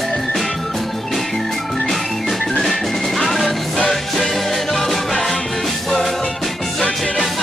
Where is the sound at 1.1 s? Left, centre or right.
Centre.